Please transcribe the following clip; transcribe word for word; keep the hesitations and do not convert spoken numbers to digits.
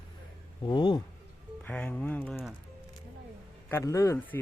โอ้แพงมากเลยอะ กันลื่น